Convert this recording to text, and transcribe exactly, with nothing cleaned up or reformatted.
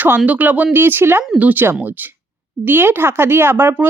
সন্দক লবণ দিয়েছিলাম দু চামচ। দিয়ে ঢাকা দিয়ে আবার পুরো।